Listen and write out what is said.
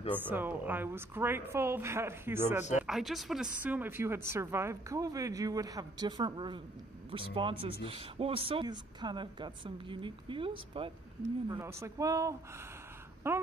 So I was grateful that he said that. I just would assume if you had survived COVID, you would have different responses. What was so, he's kind of got some unique views, but you know, I was like, well, I don't